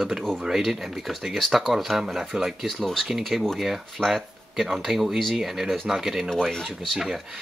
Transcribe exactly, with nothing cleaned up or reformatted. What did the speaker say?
Little bit overrated, and because they get stuck all the time, and I feel like this little skinny cable here, flat, get untangled easy, and it does not get in the way, as you can see here.